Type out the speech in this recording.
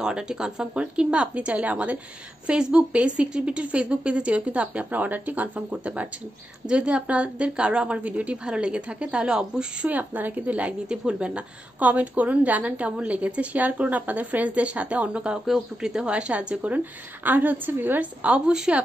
অর্ডারটি কনফার্ম করুন, কিংবা আপনি চাইলে আমাদের Facebook page secret বিউটির ফেসবুক পেজে যেও কিন্তু আপনি আপনার অর্ডারটি কনফার্ম করতে পারছেন। যদি আপনাদের কারো আমার ভিডিওটি ভালো লেগে থাকে তাহলে অবশ্যই আপনারা কিন্তু লাইক দিতে ভুলবেন না, কমেন্ট করুন, জানান কেমন লেগেছে, শেয়ার করুন আপনাদের ফ্রেন্ডসদের সাথে, অন্য কাউকে উপকৃত হওয়ার সাহায্য করুন। আর হচ্ছে ভিউয়ার্স, অবশ্যই।